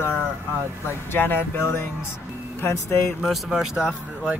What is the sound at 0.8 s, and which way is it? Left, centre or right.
Speech, left.